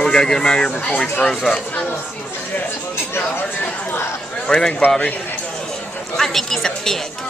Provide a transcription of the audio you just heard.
We got to get him out of here before he throws up. What do you think, Bobby? I think he's a pig.